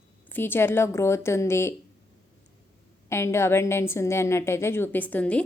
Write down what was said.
ఫ్యూచర్లో గ్రోత్ ఉంది and abundance ఉంది అన్నట్టయితే చూపిస్తుంది.